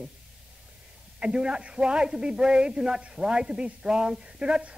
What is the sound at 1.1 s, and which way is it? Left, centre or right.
A woman's voice, centre.